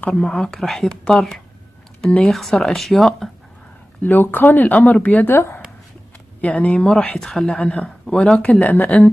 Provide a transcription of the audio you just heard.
معاك راح يضطر إنه يخسر أشياء لو كان الأمر بيده يعني ما راح يتخلى عنها، ولكن لأن أنت.